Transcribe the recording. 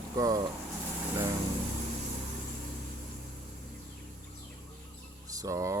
ก็ 1 2